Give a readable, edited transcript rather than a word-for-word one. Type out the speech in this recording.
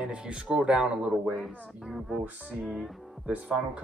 And if you scroll down a little ways, you will see this Final Cut.